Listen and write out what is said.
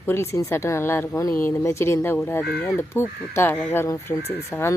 பொரியல் செஞ்சு சாப்பிட்டா நல்லாயிருக்கும். நீங்கள் இந்த மாதிரி செடி இருந்தால் விடாதீங்க. அந்த பூ பூத்தா அழகாக இருக்கும் ஃப்ரெண்ட்ஸ். இது.